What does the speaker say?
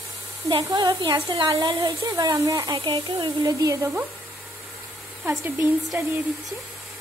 দেখো এবার পেঁয়াজটা লাল লাল হয়েছে, এবার আমরা একে একে ওইগুলো দিয়ে দেবো। ফার্স্টে বিনসটা দিয়ে দিচ্ছি।